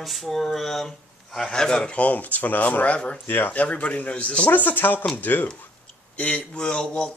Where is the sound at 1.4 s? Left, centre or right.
Centre.